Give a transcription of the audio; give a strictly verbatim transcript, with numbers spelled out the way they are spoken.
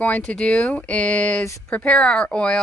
Going to do is prepare our oil.